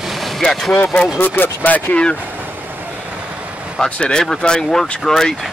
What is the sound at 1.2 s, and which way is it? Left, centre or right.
Speech, left.